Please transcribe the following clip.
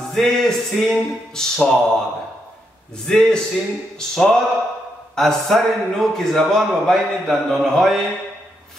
ز سین صاد، ز سین صاد از سر نوک زبان و بین دندانهای.